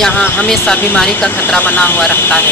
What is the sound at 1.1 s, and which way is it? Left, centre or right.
Speech, left.